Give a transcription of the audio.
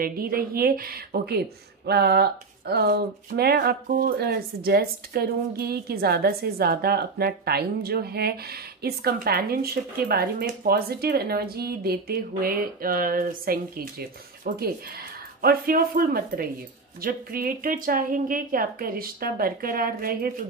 Ready रहिए। Okay, मैं आपको सजेस्ट करूंगी कि ज़्यादा से ज़्यादा अपना टाइम जो है इस कंपेनियनशिप के बारे में पॉजिटिव एनर्जी देते हुए सेंड कीजिए। ओके, और फियरफुल मत रहिए। जब क्रिएटर चाहेंगे कि आपका रिश्ता बरकरार रहे तो।